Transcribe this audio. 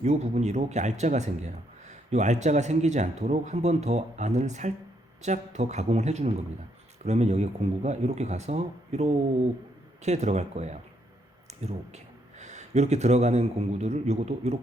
이 부분이 이렇게 알짜가 생겨요. 이 알짜가 생기지 않도록 한 번 더 안을 살짝 더 가공을 해주는 겁니다. 그러면 여기 공구가 이렇게 가서 이렇게 들어갈 거예요. 이렇게 들어가는 공구들을 요것도 이렇게.